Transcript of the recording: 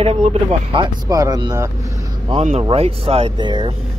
Have a little bit of a hot spot on the right side there.